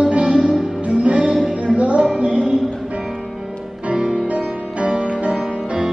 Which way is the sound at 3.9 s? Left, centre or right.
Right.